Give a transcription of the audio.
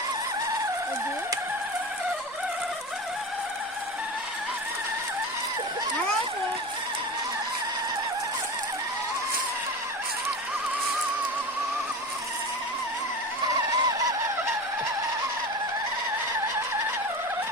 ভালো আছে।